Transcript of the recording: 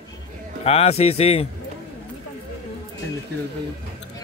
Ah, sí, sí.